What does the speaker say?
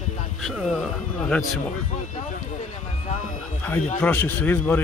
Recimo, hajde, prošli su izbori.